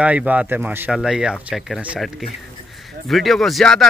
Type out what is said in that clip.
क्या ही बात है माशाल्लाह। ये आप चेक करें सेट की वीडियो को ज़्यादा।